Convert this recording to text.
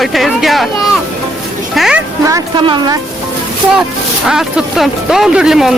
Tezgah. He? Ver, tamam ver. Al, tuttum. Doldur limonları.